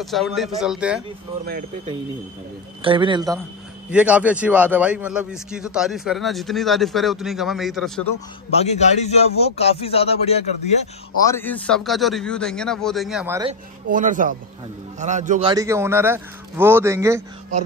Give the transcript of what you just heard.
70 फिसलते हैं, floor mat पे कहीं नहीं हिलता ये। कहीं भी नहीं हिलता ना। ये काफ़ी अच्छी बात है भाई, मतलब इसकी जो तारीफ करे ना, जितनी तारीफ करे उतनी कम है मेरी तरफ से तो। बाकी गाड़ी जो है वो काफ़ी ज़्यादा बढ़िया कर दी है। और इस सब का जो रिव्यू देंगे ना वो देंगे हमारे ओनर साहब, है ना, जो गाड़ी के ओनर है वो देंगे। और।